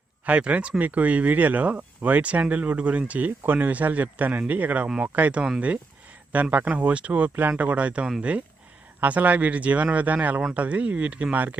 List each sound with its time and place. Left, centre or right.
0.3 s speech: right
9.0 s speech: right